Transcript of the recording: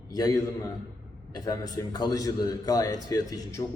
Yayılımı, efendim söyleyeyim kalıcılığı gayet fiyatı için çok.